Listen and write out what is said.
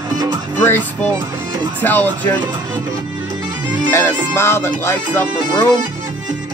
Graceful, intelligent, and a smile that lights up a room.